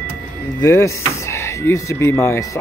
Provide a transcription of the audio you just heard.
This used to be my